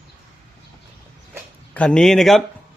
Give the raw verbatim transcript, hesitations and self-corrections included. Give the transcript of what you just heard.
คันนี้นะครับ